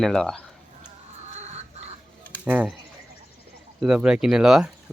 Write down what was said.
কিনে লওয়া। হ্যাঁ, তোতাপুরা কিনে লওয়া।